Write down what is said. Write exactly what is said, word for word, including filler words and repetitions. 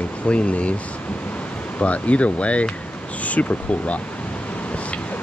And clean these. But either way, super cool rock.